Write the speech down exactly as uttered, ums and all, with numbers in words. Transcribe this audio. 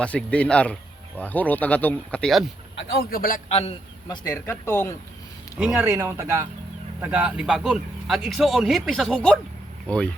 Pasig D N R. Wah, huro taga tong katian. Ag akong kabalakan, master, katong hingari na akong taga taga Libagon. Ag igsuon hipi sa sugod. Oy.